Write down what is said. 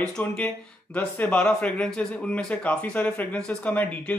stone के 10 से 12 fragrances हैं, उनमें से काफ़ी सारे फ्रेग्रेंसेस का मैं डिटेल